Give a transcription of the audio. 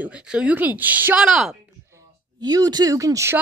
So you can shut up. You two can shut.